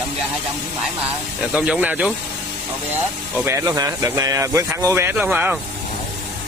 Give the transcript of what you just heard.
Tôm ra 200 khuyến mãi mà. Tôm giống nào chú? OBS. OBS luôn hả? Đợt này quyết thắng OBS luôn phải không?